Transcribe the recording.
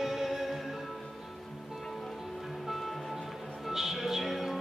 Should you?